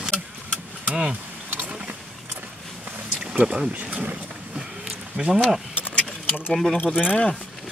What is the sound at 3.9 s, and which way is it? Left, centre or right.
Speech, right.